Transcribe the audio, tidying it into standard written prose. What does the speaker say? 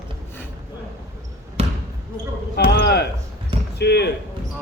8, 7.